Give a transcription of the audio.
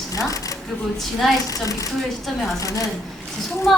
진아 그리고 진아의 시점, 빅토리의 시점에 가서는 제 속마음.